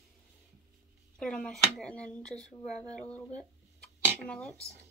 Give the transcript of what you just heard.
Put it on my finger and then just rub it a little bit on my lips.